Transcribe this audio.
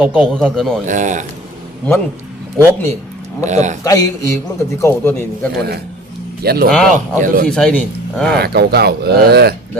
99 คักๆ กันหน่อย มันกบนี่ มันก็ไก่อีก มันก็สิเก้าตัวนี้นี่กันบ่นี่ เขียนโลด เอาจังซี่ใส่นี่ 599 เออ ไ